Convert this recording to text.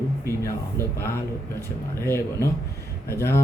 ပြီးမြောက်အောင်လုပ်ပါလို့ပြောချင်ပါတယ်ပေါ့နော်။ အဲကြောင့်။